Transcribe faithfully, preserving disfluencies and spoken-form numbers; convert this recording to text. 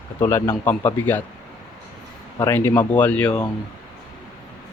Katulad ng pampabigat para hindi mabuwal yung.